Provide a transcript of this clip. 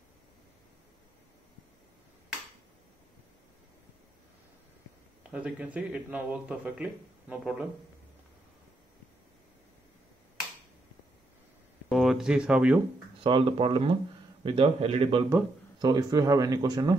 As you can see, it now works perfectly, no problem. So this is how you solve the problem with the LED bulb. So if you have any question,